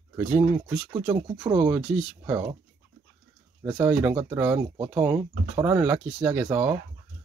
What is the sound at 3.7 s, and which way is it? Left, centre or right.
Speech, centre.